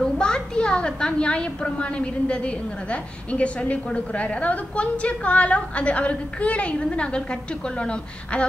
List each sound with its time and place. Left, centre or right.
0.0 s a woman's voice: centre